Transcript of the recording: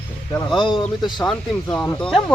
પેલા. હવ, અમે તો શાંતિમાં છો આમ તો. કેમ?